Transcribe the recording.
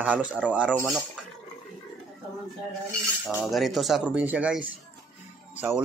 Halos araw-araw manok. Ganito sa probinsya, guys. Sa